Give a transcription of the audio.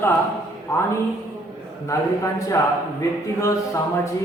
आणि नागरिकांच्या व्यक्तिगत, सामाजिक.